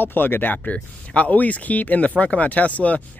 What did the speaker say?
Plug adapter. I always keep in the front of my Tesla.